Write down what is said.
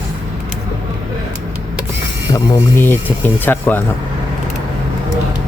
ครับมุมนี้จะเห็นชัดกว่าครับ